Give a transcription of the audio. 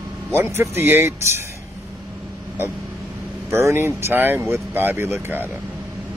158 of Burning Time with Bobby Licata.